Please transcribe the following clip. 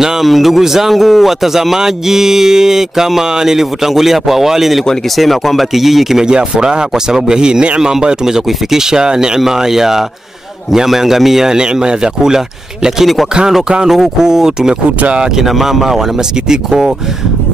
Naam, ndugu zangu watazamaji, kama nilivyotangulia hapo awali, nilikuwa nikisema kwamba kijiji kimejaa furaha kwa sababu ya hii neema ambayo tumeweza kuifikisha, neema ya nyama ya ngamia, neema ya vyakula. Lakini kwa kando kando huku tumekuta kina mama wana masikitiko.